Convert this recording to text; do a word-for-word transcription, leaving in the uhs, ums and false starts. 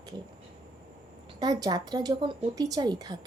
তার যাত্রা যখন অতিচারী থাকে।